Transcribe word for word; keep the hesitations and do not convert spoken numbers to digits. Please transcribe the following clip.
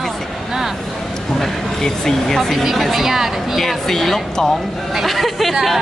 ฟิสิกส์ น่ะ ผมแบบเกรดสี่เกรดสี่ เพราะฟิสิกส์มันไม่ยากแต่ที่ เกรดสี่ลบสอง ไอ้